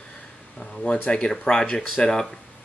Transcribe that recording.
Once I get a project set up.